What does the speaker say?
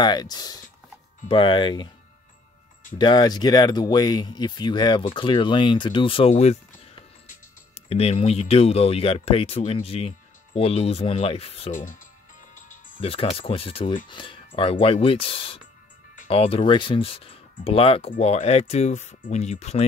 Dodge. By dodge, get out of the way if you have a clear lane to do so with. And then when you do, though, you got to pay 2 energy or lose 1 life. So there's consequences to it. All right, White Witch, all the directions. Block while active. When you plan.